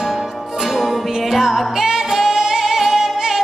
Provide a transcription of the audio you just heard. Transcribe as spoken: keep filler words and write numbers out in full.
Si hubiera que